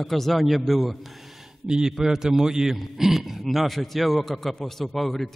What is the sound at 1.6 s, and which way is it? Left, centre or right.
A man's voice, centre.